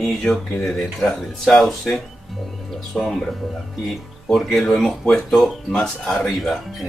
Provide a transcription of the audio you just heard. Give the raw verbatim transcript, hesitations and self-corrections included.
Quede detrás del sauce, la sombra por aquí, porque lo hemos puesto más arriba.